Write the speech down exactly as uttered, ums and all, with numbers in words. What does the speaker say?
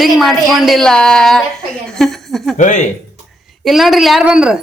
ಮಾಡಿಸ್ಕೊಂಡಿಲ್ಲ. ಇಲ್ಲಿ ನೋಡ್ರಿ, ಇಲ್ಲಿ ಯಾರು ಬಂದ್ರು?